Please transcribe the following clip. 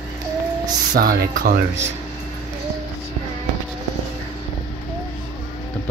Solid colors. The